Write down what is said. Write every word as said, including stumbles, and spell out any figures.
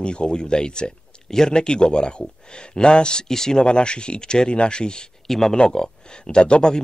Njihovu Judejce. Jer neki govorahu, nas i sinova naših i kćeri naših ima mnogo, da dobavimo.